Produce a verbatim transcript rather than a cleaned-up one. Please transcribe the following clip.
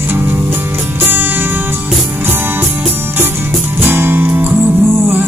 Ku buat.